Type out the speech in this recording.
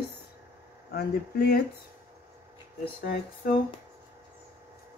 On the plate, just like so.